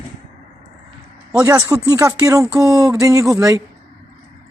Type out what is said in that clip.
Odjazd Hutnika w kierunku Gdyni Głównej.